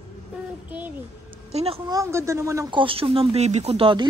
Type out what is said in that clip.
Baby. Tingnan ko nga, ang ganda naman ng costume ng baby ko, Daddy.